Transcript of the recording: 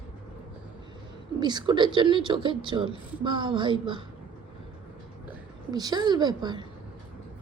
বিস্কুটের জন্য চোখের জল, বাহ ভাই বাহ, বিশাল ব্যাপার।